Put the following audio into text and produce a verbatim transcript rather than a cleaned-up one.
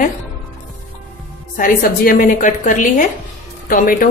सारी सब्जियां मैंने कट कर ली है। टोमेटो।